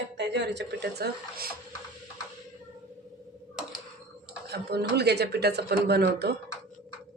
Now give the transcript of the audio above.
शकताय ज्वारीच्या पिठाचं आपण हुलग्याच्या पिठाचं पण बनवतो.